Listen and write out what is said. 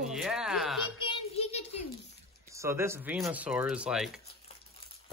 Yeah. You keep getting Pikachu's. So this Venusaur is like